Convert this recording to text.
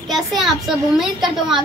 कैसे हैं आप सब? उम्मीद करता हूँ आप।